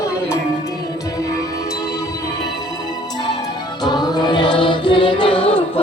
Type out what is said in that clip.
ആരാധന.